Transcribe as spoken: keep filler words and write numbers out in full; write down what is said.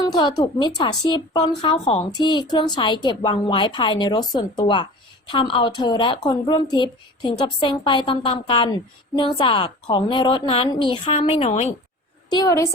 เธอถูกมิจฉาชีพปล้นข้าวของที่เครื่องใช้เก็บวางไว้ภายในรถส่วนตัว ทำเอาเธอและคนร่วมทริปถึงกับเซ็งไปตามๆกัน เนื่องจากของในรถนั้นมีค่าไม่น้อย ที่บริ